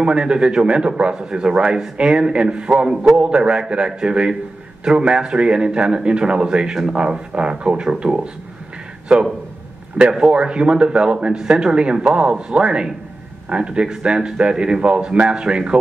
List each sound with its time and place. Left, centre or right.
0.0 s a man's voice: right
9.9 s speech: centre